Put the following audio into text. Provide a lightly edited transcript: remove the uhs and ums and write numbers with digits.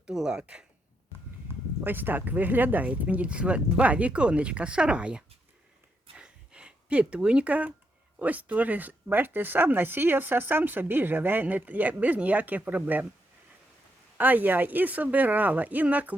Лак. Ось так виглядають мені два віконечка сарая. Пітунька, ось теж, бачите, сам насіявся, сам собі живе, без ніяких проблем. А я і собирала, і на.